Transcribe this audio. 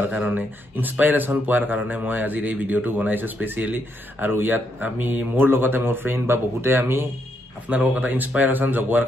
কাৰণে, ইনস্পাইৰেশ্যন পোৱাৰ কাৰণে মই আজিৰ এই ভিডিঅ'টো বনাইছোঁ স্পেচিয়েলি। আৰু ইয়াত আমি, মোৰ লগতে মোৰ ফ্ৰেণ্ড বা বহুতে আমি আপোনালোকক এটা ইনস্পাইৰেশ্যন জগোৱাৰ।